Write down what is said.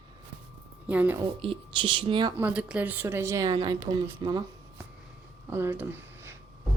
Yani o çişini yapmadıkları sürece yani ayıp olmasın ama alırdım.